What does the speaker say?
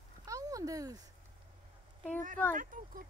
A unde îs? În pat.